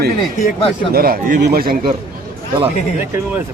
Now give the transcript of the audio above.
जरा ही भीमाशंकर, चला.